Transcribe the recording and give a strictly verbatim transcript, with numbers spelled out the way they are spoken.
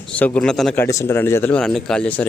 So Gurunath అన్న కడిస్తుంటారు రెండు జతలు. మీరు అన్ని కాల్ చేస్తారు.